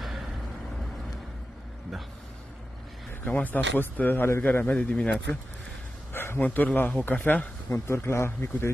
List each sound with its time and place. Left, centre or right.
3.1 s a man's voice: left
6.1 s a man's voice: left
7.7 s a man's voice: left